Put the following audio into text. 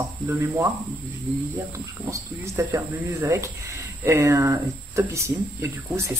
De mémoire, je l'ai eu hier, donc je commence tout juste à faire mes avec. Et topissime. Et du coup, c'est